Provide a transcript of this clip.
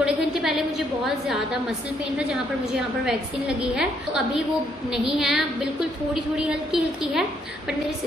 थोड़े घंटे पहले मुझे बहुत ज़्यादा मसल पेन था जहाँ पर मुझे यहाँ पर वैक्सीन लगी है, तो अभी वो नहीं है, बिल्कुल थोड़ी थोड़ी हल्की हल्की है, बट मेरे।